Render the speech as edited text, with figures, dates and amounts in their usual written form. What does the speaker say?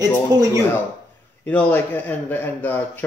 It's pulling you. Hell. You know, like, and.